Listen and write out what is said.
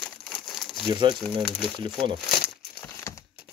Держатель, наверное, для телефонов.